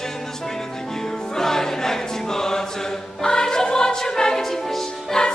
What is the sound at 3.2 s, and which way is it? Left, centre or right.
Music, centre.